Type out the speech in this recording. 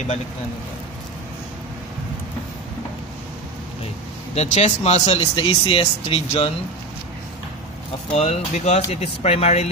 Balik na nito. Okay. The chest muscle is the easiest region of all because it is primarily